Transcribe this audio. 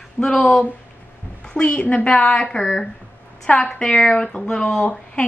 Little pleat in the back or tuck there with a little